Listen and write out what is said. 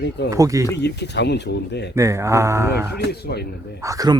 그러니까 폭이. 이렇게 자면 좋은데 네, 아. 공간을 줄일 수가 있는데. 아, 그런.